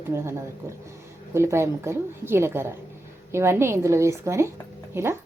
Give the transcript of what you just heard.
కొత్తిమీర సన్న ఉల్లిపాయ ముక్కలు, జీలకర్ర ఇవన్నీ ఇందులో వేసుకొని ఇలా.